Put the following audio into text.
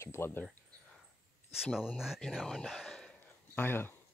Blood there. Smelling that, you know, and I